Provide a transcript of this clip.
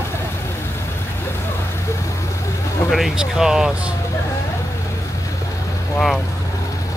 Look at these cars. Wow.